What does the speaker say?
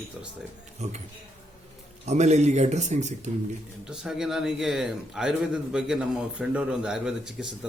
ತೋರಿಸ್ತಾ ಇದ್ದೆ. ಓಕೆ, ಆಮೇಲೆ ಇಲ್ಲಿಗೆ ಅಡ್ರೆಸ್ ಹೆಂಗೆ ಸಿಕ್ತು ನಿಮಗೆ? ಇಂಟ್ರೆಸ್ಟ್ ಹಾಗೆ ನಾನೀಗ ಆಯುರ್ವೇದದ ಬಗ್ಗೆ ನಮ್ಮ ಫ್ರೆಂಡ್ ಅವರು ಒಂದು ಆಯುರ್ವೇದ ಚಿಕಿತ್ಸೆ.